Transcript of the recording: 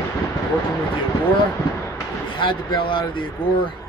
Working with the Agora. We had to bail out of the Agora.